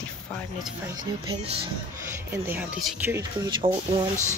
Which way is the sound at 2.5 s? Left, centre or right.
Centre.